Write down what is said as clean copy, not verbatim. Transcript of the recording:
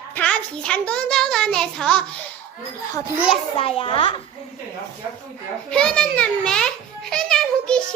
다 비산도서관에서 빌렸어요. 흔한 남매, 흔한 호기심.